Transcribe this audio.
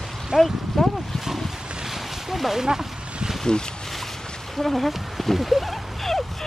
Đây, cái này. Cái bự nè. Ừ. Cái này hả? Ừ.